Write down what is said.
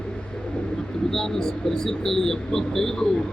ಮತ್ತು ವಿಧಾನ ಪರಿಷತ್ತಲ್ಲಿ 75.